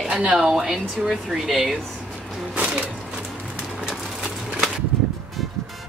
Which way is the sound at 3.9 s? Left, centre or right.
Centre.